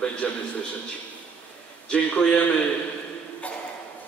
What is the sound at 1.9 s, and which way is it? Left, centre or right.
Speech, centre.